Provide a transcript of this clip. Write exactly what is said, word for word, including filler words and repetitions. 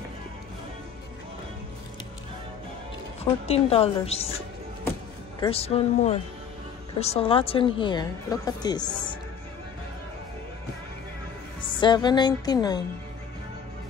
Fourteen dollars. There's one more. There's a lot in here. Look at this. Seven ninety-nine.